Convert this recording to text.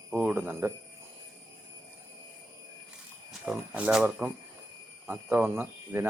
പൂവിടുന്നുണ്ട്. അപ്പം എല്ലാവർക്കും അത്തം 1 ദിന.